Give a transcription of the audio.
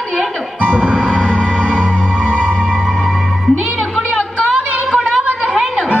ಹೆಣ್ಣು. ನೀನು ಕುಡಿಯೋ ಕಾಫಿ ಕೂಡ ಒಂದು ಹೆಣ್ಣು.